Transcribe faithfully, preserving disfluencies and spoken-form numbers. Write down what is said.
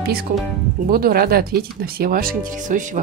Подписку. Буду рада ответить на все ваши интересующие вопросы.